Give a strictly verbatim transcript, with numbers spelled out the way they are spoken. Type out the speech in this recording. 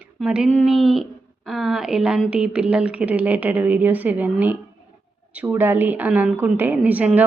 మరిన్ని ఇలాంటి పిల్లలకి రిలేటెడ్ వీడియోస్ ఇవన్నీ చూడాలి అని అనుకుంటే నిజంగా.